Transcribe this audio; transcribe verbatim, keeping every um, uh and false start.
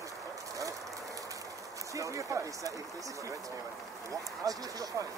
No. See, your phone. He said, this is what he went to me. He went, what? Oh, you got phone?